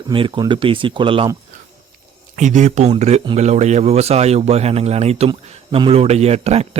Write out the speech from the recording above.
மேற்கொண்டு பேசிக்கொள்ளலாம். இதே போன்று உங்களுடைய விவசாய உபகரணங்கள் அனைத்தும் நம்மளுடைய டிராக்டர்.